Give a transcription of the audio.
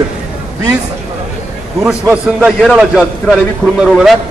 Biz duruşmasında yer alacağız bütün Alevi kurumları olarak.